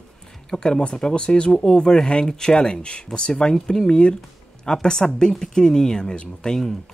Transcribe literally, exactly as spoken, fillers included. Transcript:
Eu quero mostrar para vocês o Overhang Challenge. Você vai imprimir uma peça bem pequenininha mesmo, tem.